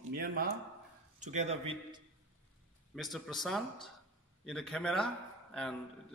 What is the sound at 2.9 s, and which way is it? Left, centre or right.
Speech, centre.